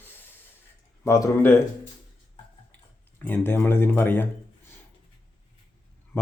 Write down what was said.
ബാത്റൂമിന്റെ എന്താ നമ്മളിതിന് പറയുക?